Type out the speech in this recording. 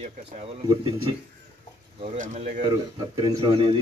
యొక్క సేవలను గుర్తించి గౌరవ ఎమ్మెల్యే గారు సత్కరించడం అనేది.